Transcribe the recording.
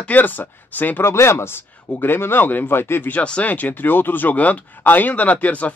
Terça, sem problemas. O Grêmio não, o Grêmio vai ter Villasanti, entre outros, jogando ainda na terça-feira.